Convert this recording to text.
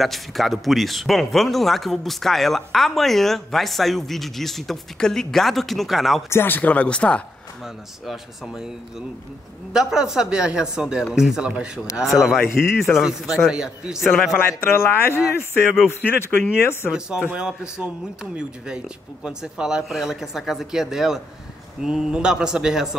Gratificado por isso. Bom, vamos lá que eu vou buscar ela. Amanhã vai sair o vídeo disso, então fica ligado aqui no canal. Você acha que ela vai gostar? Mano, eu acho que essa mãe... Não dá pra saber a reação dela. Não sei se ela vai chorar. Se ela vai rir, se ela vai cair a ficha. Se ela vai falar é trollagem, você é meu filho, eu te conheço. Porque sua mãe é uma pessoa muito humilde, velho. Tipo, quando você falar pra ela que essa casa aqui é dela, não dá pra saber a reação.